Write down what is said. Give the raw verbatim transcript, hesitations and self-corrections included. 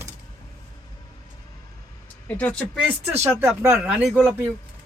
এটা হচ্ছে পেস্টের সাথে আপনার রানী গোলাপি।